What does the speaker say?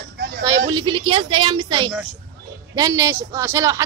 طيب واللي في الأكياس ده يا عم سيد؟ ده الناشف، عشان لو حد.